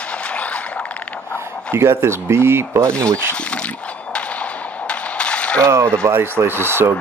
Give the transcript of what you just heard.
You got this B button, which, oh, the body slice is so